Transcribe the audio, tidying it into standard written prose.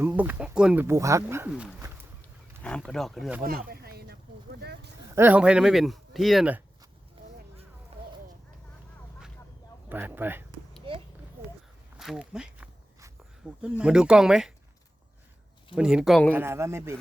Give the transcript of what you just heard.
ก้นไปปลูกผัก น้ำกระดอกกระเดือบ่เนาะ อันนั้นของไผนะไม่เป็นที่นั่นน่ะ ไปไป ปลูกไหมปลูกต้นไม้ มาดูกล้องไหม มันเห็นกล้อง ขนาดว่าไม่เป็น